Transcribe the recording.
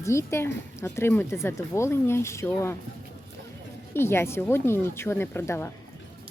Радійте, отримуйте задоволення, що і я сьогодні нічого не продала.